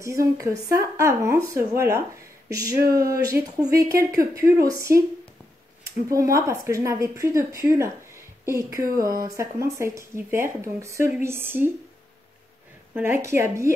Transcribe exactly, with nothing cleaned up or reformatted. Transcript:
Disons que ça avance, voilà. Je, j'ai trouvé quelques pulls aussi pour moi parce que je n'avais plus de pulls et que euh, ça commence à être l'hiver. Donc celui-ci, voilà, qui habille.